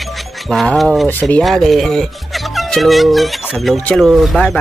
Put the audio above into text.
वाह, सभी आ गए हैं। चलो सब लोग चलो, बाय बाय।